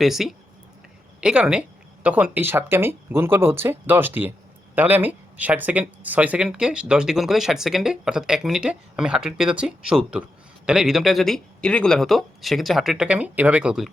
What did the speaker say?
পেয়েছি। এই কারণে তখন এই 7কে আমি গুণ করবো হচ্ছে 10 দিয়ে। তাহলে আমি 60 সেকেন্ড, 6 সেকেন্ডকে 10 দিয়ে গুণ করলে 60 সেকেন্ডে, অর্থাৎ 1 মিনিটে আমি হার্ট রেট পেয়ে যাচ্ছি 70। তাহলে রিদমটা যদি ইরেগুলার হতো, সেক্ষেত্রে হার্ট রেটটাকে আমি এভাবে ক্যালকুলেট।